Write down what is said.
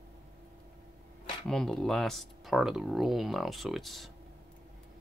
I'm on the last part of the roll now, so it's